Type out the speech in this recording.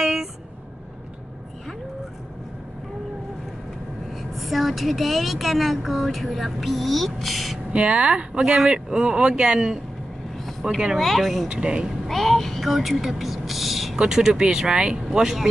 Say hello. So today we're gonna go to the beach. Yeah. What gonna we doing today? Go to the beach. Go to the beach, right? What?